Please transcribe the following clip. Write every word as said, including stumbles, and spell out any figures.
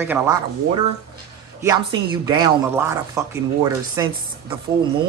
Drinking a lot of water. Yeah, I'm seeing you down a lot of fucking water since the full moon.